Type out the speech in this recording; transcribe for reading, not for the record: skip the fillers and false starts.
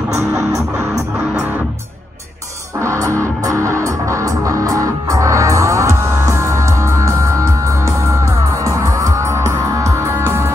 (no speech)